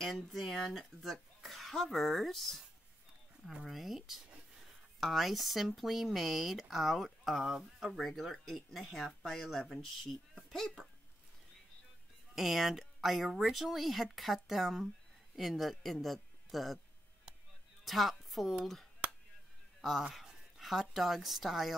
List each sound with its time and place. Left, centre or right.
0.0 s speech: centre
3.6 s speech: centre
9.2 s speech: centre
12.4 s speech: centre
17.8 s a woman's voice: centre
19.0 s a sound: right
20.2 s a sound: centre
20.9 s speech: centre